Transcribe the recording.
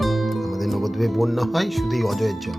আমাদের নবদ্বীপে বন্যা হয় শুধু এই অজয়ের জল।